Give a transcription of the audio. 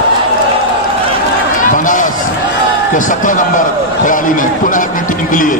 बनारस के 17 नंबर खिलाड़ी ने पुनः अपनी टीम के लिए।